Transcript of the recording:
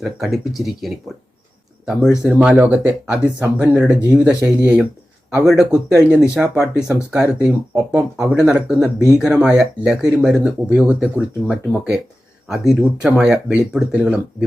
കടുപ്പിച്ചിരിക്കുകയാണിപ്പോൾ. Tamil cinema ലോകത്തെ അതിസമ്പന്നരുടെ ജീവിതശൈലിയെയും അവരുടെ കുത്തഴിഞ്ഞ നിശാപാർട്ടി സംസ്കാരത്തെയും ഒപ്പം അവിടെ നടക്കുന്ന ഭീകരമായ ലഹരി മരുന്ന് ഉപയോഗത്തെക്കുറിച്ചും മറ്റുമൊക്കെ അതിരൂക്ഷമായ വെളിപ്പെടുത്തലുകളും.